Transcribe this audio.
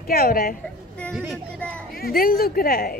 क्या हो रहा है? दिल दुख रहा है।